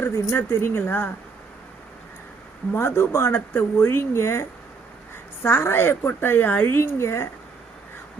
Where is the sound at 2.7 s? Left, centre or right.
Left.